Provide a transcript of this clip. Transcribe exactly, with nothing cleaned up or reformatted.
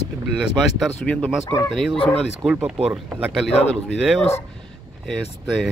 Les va a estar subiendo más contenidos. Una disculpa por la calidad de los videos. Este.